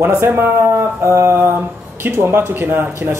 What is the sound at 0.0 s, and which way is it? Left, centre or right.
Speech, right.